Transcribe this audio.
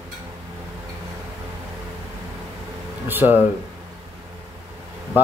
So,